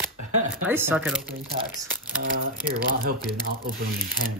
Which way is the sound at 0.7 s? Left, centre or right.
Centre.